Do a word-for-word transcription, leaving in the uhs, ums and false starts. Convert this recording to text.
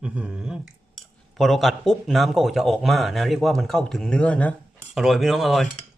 อื้อหือ พอเรากัดปุ๊บน้ำก็จะออกมานะเรียกว่ามันเข้าถึงเนื้อนะ อร่อยพี่น้องอร่อย